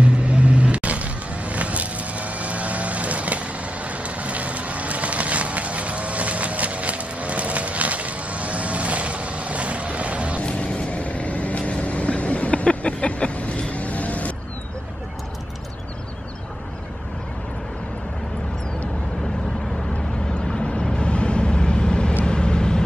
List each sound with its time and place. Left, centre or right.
0.0 s vehicle: right
10.4 s vehicle: left
19.9 s vehicle: left